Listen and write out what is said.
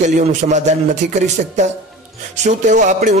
મુશ્કેલીઓનું સમાધાન નથી કરી શકતા? શું તેઓ આપણી